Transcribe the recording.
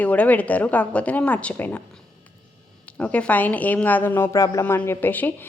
కూడా పెడతారు, కాకపోతే నేను మర్చిపోయినా. ఓకే ఫైన్, ఏం కాదు, నో ప్రాబ్లం అని చెప్పేసి.